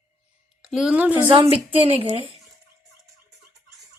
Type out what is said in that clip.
Leonardo Ezan bittiğine göre.